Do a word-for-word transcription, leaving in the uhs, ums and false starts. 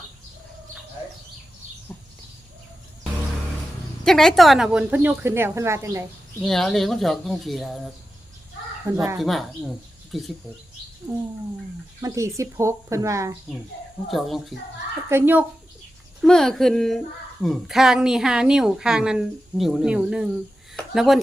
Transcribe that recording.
จังไดตอนน่ะบนเพิ่นยกขึ้นแล้วเพิ่นว่าจังได เนี่ยเลขมันจะออกจังสี่ละ เพิ่นว่า รอบที่มาอืมที่สิบหก อืมมันที่สิบหกเพิ่นว่า อืมมันจะออกจังสี่ ก็ยกมือขึ้น อืม ข้างนี่ห้านิ้วข้างนั้น นิ้วหนึ่ง นิ้วหนึ่งแล้วบน